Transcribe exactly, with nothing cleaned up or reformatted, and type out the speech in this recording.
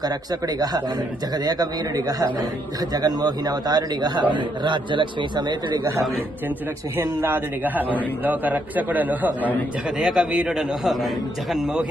రక్షకుడిగా, జగదేక వీరుడిగా, జగన్మోహిని అవతారుడిగా, రాజ్యలక్ష్మి సమేతుడిగా, చెంచులక్ష్మీనాథుడిగా, లోక రక్షకుడను, జగదేక వీరుడను, జగన్మోహిని.